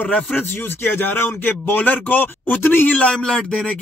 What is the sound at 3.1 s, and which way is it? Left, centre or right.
Speech, centre.